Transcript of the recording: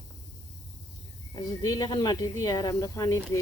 আর যদি এখান মাটি দিয়ে আর আমরা পানি দিই।